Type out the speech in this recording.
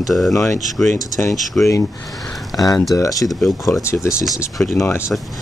9-inch screen to 10-inch screen, and actually the build quality of this is pretty nice.